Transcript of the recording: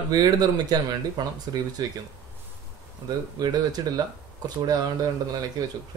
വീട് നിർമ്മിക്കാൻ വേണ്ടി പണം സ്വരൂപിച്ച് വെക്കുന്നു. അത് വീട് വെച്ചിട്ടില്ല, കുറച്ചുകൂടി ആവേണ്ടതുണ്ടെന്നുള്ള നിലയ്ക്ക് വെച്ചു.